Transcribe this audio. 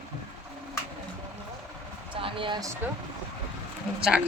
চা নিয়ে আসলো, চা।